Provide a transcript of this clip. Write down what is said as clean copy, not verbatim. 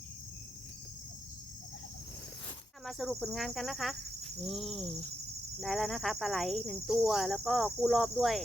มาสรุปผลงานกันนะคะ นี่ ได้แล้วนะคะปลาไหลหนึ่งตัวแล้วก็กู้รอบด้วย